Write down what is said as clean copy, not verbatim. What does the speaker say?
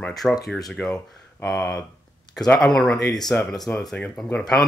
My truck years ago, because I want to run 87. That's another thing. I'm going to pound.